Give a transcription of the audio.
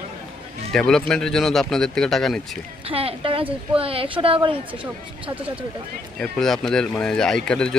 ডেভেলপমেন্টের জন্য তো আপনাদের থেকে টাকা নিচ্ছে? হ্যাঁ, টাকা নিচ্ছে, 100 টাকা করে নিচ্ছে সব ছাত্রছাত্রীদের থেকে। এরপরে আপনাদের মানে আই কার্ডের জন্য।